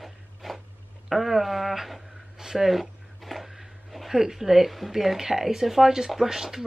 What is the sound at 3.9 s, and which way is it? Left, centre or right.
Speech, centre.